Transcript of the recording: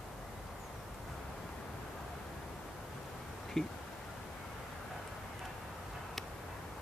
Helt.